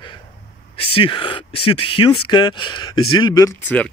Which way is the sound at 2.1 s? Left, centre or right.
Left.